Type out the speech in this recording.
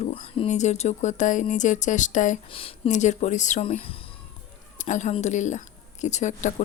নিজের যোগ্যতায়, নিজের চেষ্টায়, নিজের পরিশ্রমে আলহামদুলিল্লাহ কিছু একটা।